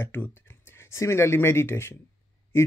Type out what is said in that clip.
Truth. Similarly, meditation. You